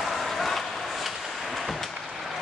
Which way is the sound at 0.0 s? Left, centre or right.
Centre.